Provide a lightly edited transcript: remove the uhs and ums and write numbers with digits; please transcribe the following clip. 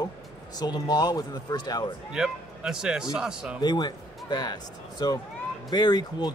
Sold them all within the first hour. Yep. I say I saw some. They went fast. So very cool.